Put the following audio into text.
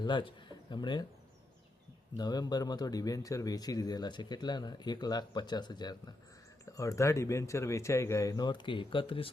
જ એમણે નવેમ્બરમાં તો ડિબેન્ચર વેચી દીધેલા છે. કેટલાના? 1,50,000ના. અડધા ડિબેન્ચર વેચાઈ ગયા. એનો અર્થ કે 31.